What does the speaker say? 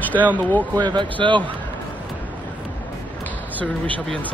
Down the walkway of ExCeL. Soon we shall be inside.